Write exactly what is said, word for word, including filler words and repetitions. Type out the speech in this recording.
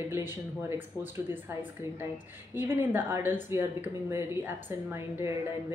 Regulation who are exposed to these high screen times. Even in the adults, we are becoming very absent-minded and